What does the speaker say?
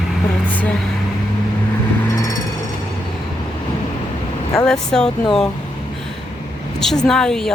Про це. Але все одно, чи знаю я.